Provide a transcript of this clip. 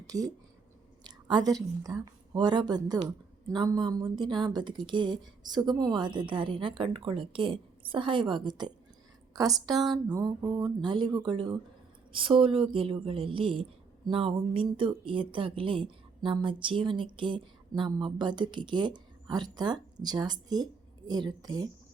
ಅದರಿಂದ ಹೊರಬಂದು ನಮ್ಮ ಮುಂದಿನ ಬದುಕಿಗೆ ಸುಗಮವಾದ ದಾರಿನ ಕಂಡುಕೊಳ್ಳೋಕ್ಕೆ ಸಹಾಯವಾಗುತ್ತೆ. ಕಷ್ಟ, ನೋವು, ನಲಿವುಗಳು, ಸೋಲು ಗೆಲುವುಗಳಲ್ಲಿ ನಾವು ಮಿಂದು ಎದ್ದಾಗಲೇ ನಮ್ಮ ಜೀವನಕ್ಕೆ, ನಮ್ಮ ಬದುಕಿಗೆ ಅರ್ಥ ಜಾಸ್ತಿ ಇರುತ್ತೆ.